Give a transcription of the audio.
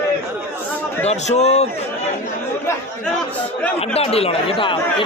দর্শক, হাড্ডাহাড্ডি লড়াই এটা।